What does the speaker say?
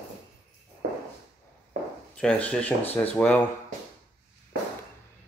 Transitions as well.